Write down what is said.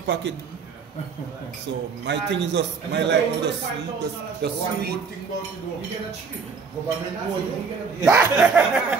Pocket. So my thing is just, my life is just sweet. One good thing about it though. You get a tree. Government own you.